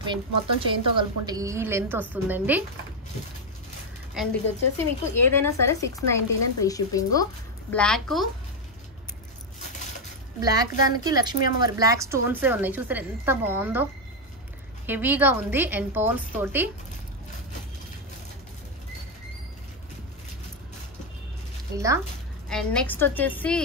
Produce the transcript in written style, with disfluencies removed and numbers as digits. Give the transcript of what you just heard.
మొత్తం చైన్తో కలుపుకుంటే ఈ లెంత్ వస్తుందండి. అండ్ ఇది వచ్చేసి మీకు ఏదైనా సరే 699 free shipping. Black దానికి లక్ష్మీ అమ్మవారి బ్లాక్ స్టోన్సే ఉన్నాయి. చూసారు ఎంత బాగుందో, హెవీగా ఉంది. అండ్ పర్ల్స్ తోటి ఇలా. అండ్ నెక్స్ట్ వచ్చేసి